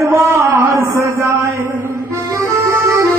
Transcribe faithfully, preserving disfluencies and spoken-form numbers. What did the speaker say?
दरबार सजाए।